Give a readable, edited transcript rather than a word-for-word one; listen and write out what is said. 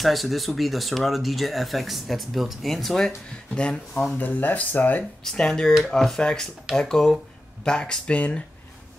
So this will be the Serato DJ FX that's built into it. Then on the left side, standard effects, echo, backspin,